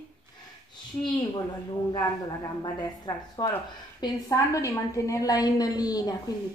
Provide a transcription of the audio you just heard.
Scivolo allungando la gamba destra al suolo, pensando di mantenerla in linea, quindi.